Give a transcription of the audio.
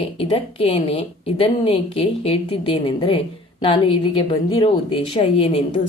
ಇದನ್ನೇಕೆ ಹೇಳ್ತಿದ್ದೇನೆಂದರೆ ನಾನು ಇಲ್ಲಿಗೆ ಬಂದಿರೋ ಉದ್ದೇಶ ಏನೆಂದು.